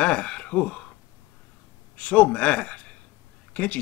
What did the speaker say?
Mad. Whew. So mad. Can't you